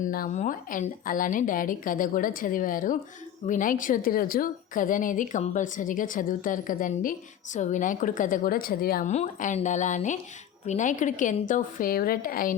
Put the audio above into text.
ఉన్నాము. అండ్ అలానే డాడీ కథ కూడా చదివారు. వినాయక చవితి రోజు కథ అనేది కంపల్సరీగా చదువుతారు కదండి. సో వినాయకుడి కథ కూడా చదివాము. అండ్ అలానే వినాయకుడికి ఎంతో ఫేవరెట్ అయిన.